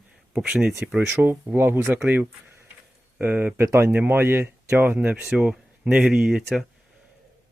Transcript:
По пшениці пройшов, влагу закрив, питань немає, тягне, все, не гріється.